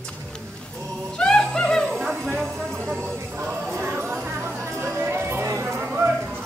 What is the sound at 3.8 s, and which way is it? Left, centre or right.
Music, right.